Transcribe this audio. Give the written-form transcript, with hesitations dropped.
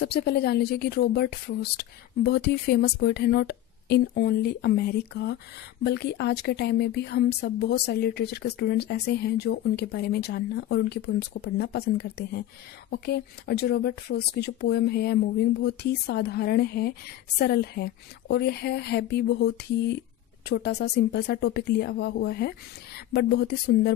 सबसे पहले जान लीजिए कि रॉबर्ट फ्रॉस्ट बहुत ही फेमस पोइट है, not in only America, बल्कि आज के टाइम में भी हम सब बहुत सारे लिटरेचर के स्टूडेंट्स ऐसे हैं जो उनके बारे में जानना और उनकी पोएम्स को पढ़ना पसंद करते हैं। ओके, और जो रॉबर्ट फ्रॉस्ट की जो पोएम है मूविंग, बहुत ही साधारण है, सरल है और यह है भी बहुत ही छोटा सा सिंपल सा टॉपिक लिया हुआ है, बट बहुत ही सुंदर।